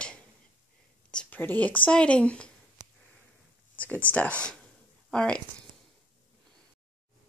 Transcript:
It's pretty exciting. It's good stuff. All right.